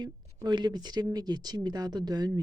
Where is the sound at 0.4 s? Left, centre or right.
Right.